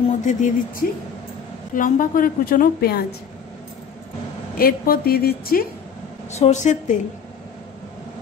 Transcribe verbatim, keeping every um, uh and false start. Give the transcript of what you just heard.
মধ্যে দিয়ে দিচ্ছি লম্বা করে কুচনো পেঁয়াজ। এরপর দিয়ে দিচ্ছি সর্ষের তেল।